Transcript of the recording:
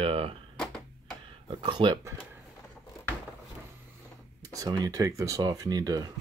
A clip. So when you take this off, you need to